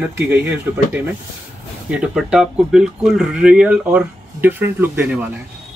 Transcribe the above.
की गई है इस दुपट्टे में। ये दुपट्टा आपको बिल्कुल रियल और डिफरेंट लुक देने वाला है।